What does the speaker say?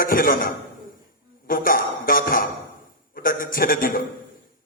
খেলো না, বোকা গাধা, ওটাকে ছেড়ে দিল।